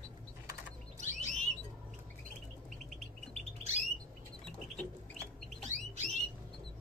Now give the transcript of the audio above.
(no speech)